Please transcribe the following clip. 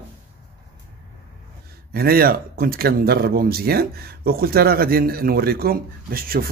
هنايا كنت كندربو مزيان وقلت راه غادي نوريكم باش تشوفوا.